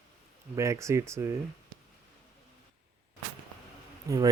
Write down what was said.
Back seats. ఇవి.